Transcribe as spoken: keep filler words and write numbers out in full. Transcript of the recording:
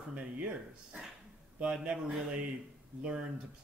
For many years, but never really learned to